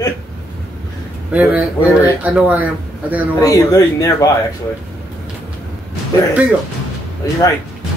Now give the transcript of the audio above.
Wait a minute, wait a minute. I know where I am. I think I know where I am. I think you're very nearby, actually. There it is. Bingo. You're right.